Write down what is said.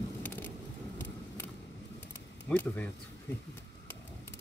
Muito vento.